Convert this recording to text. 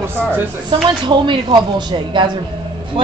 Someone told me to call bullshit. You guys are.